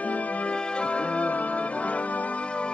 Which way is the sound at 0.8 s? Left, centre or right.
Left.